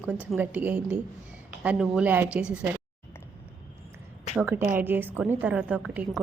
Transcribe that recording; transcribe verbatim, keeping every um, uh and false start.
కొంచెం గట్టిగా అయింది. ఆ నువ్వులు యాడ్ చేసేసరికి ఒకటి యాడ్ చేసుకొని తర్వాత ఒకటి ఇంకో.